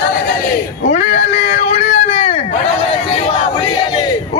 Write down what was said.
ಉಳಿಯಲಿ, ಉಳಿಯಲಿ.